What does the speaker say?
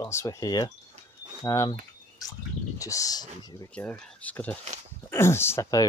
Whilst we're here. Just here we go. Just got to step over.